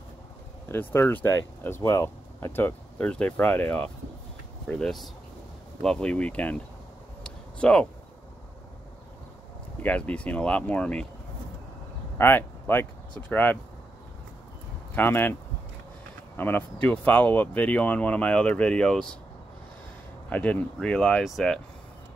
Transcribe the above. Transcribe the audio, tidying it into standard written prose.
It is Thursday as well. I took Thursday, Friday off for this lovely weekend. So, you guys be seeing a lot more of me. All right, like, subscribe, comment. I'm going to do a follow-up video on one of my other videos. I didn't realize that.